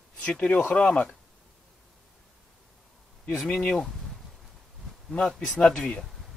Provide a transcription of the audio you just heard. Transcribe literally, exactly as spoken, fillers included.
С четырех рамок изменил надпись на две.